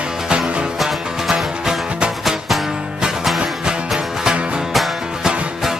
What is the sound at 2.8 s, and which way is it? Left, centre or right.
Music, right.